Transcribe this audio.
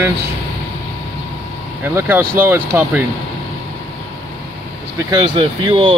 And look how slow it's pumping. It's because the fuel